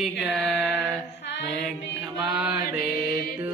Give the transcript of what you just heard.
May birthday.